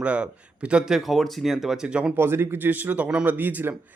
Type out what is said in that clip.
আমরা ভিতর থেকে খবর ছিনিয়ে আনতে পারছি। যখন পজিটিভ কিছু এসেছিলো তখন আমরা দিয়েছিলাম।